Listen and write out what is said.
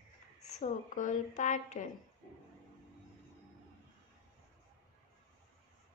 Circle pattern.